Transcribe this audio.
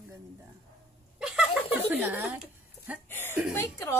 Ganda. Na. May cross.